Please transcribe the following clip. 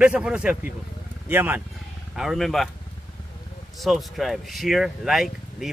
Bless up on yourself, people. Yeah, man. And remember, subscribe, share, like, leave.